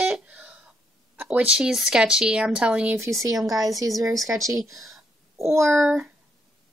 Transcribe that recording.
Which he's sketchy. I'm telling you, if you see him, guys, he's very sketchy. Or